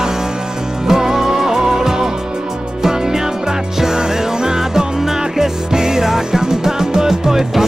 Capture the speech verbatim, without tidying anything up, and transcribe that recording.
Volo, fammi abbracciare una donna che stira cantando e poi fa.